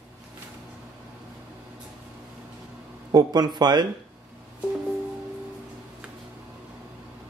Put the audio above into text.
Open file.